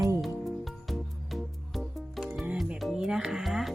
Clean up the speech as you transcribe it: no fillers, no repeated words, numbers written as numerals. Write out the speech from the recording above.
แบบนี้นะคะ